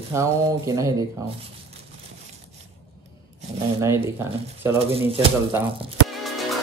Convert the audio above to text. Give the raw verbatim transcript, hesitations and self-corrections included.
दिखाऊं कि नहीं दिखाऊं? नहीं नहीं दिखाने, चलो अभी नीचे चलता हूँ।